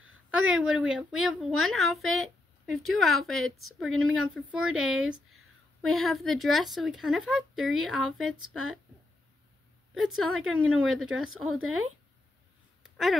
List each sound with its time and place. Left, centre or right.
0.3 s speech: centre
9.9 s speech: centre
11.2 s speech: right
12.8 s a sound: centre